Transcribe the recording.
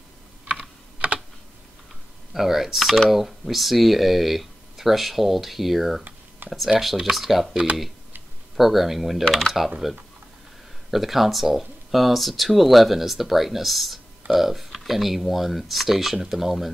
Alright, so we see a threshold here. That's actually just got the programming window on top of it, or the console. So 211 is the brightness of any one station at the moment.